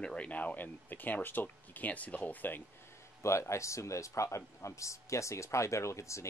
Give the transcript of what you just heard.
Right now, and the camera still, you can't see the whole thing, but I assume that it's probably, I'm guessing it's probably better to look at this in